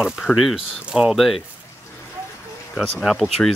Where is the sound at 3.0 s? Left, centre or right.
Centre.